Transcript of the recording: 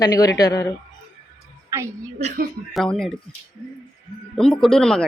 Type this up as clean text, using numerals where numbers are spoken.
தண்ணி கோரிட்டு வர்றாரு. ஐயோ. நான் ஒன்று எடுக்க ரொம்ப கொடூரமாக.